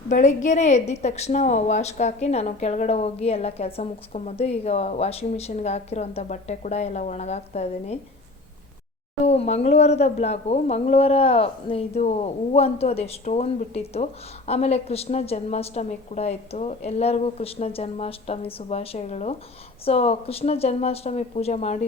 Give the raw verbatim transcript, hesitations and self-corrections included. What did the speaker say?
ಬೆಳಗ್ಗೆನೇ ಎದ್ದಿದ ತಕ್ಷಣ ವಾಶ್ಗೆ ಹಾಕಿ ನಾನು ಕೆಳಗಡೆ ಹೋಗಿ ಎಲ್ಲ ಕೆಲಸ ಮುಗಿಸ್ಕೊಂಬಂದು ಈಗ ವಾಷಿಂಗ್ ಮಿಷಿನ್ಗೆ ಹಾಕಿರೋಂಥ ಬಟ್ಟೆ ಕೂಡ ಎಲ್ಲ ಒಣಗಾಕ್ತಾ ಇದ್ದೀನಿ. ಇದು ಮಂಗಳವಾರದ ಬ್ಲಾಗು. ಮಂಗಳವಾರ ಇದು ಹೂವು ಅಂತೂ ಅದು ಎಷ್ಟೊಂದು ಬಿಟ್ಟಿತ್ತು. ಆಮೇಲೆ ಕೃಷ್ಣ ಜನ್ಮಾಷ್ಟಮಿ ಕೂಡ ಇತ್ತು. ಎಲ್ಲರಿಗೂ ಕೃಷ್ಣ ಜನ್ಮಾಷ್ಟಮಿ ಶುಭಾಶಯಗಳು. ಸೊ ಕೃಷ್ಣ ಜನ್ಮಾಷ್ಟಮಿ ಪೂಜೆ ಮಾಡಿ.